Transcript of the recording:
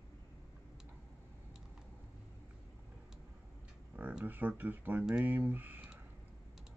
All right, let's sort this by names.